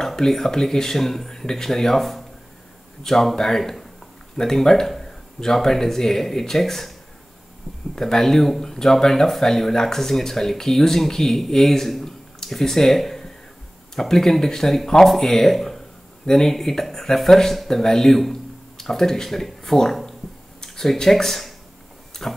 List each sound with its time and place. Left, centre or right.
0.0 s speech: centre
7.9 s speech: centre